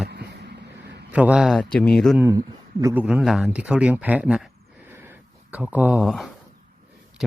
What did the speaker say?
เพราะว่าจะมีรุ่นลูกๆหลานๆที่เขาเลี้ยงแพะนะ เขาก็ จะ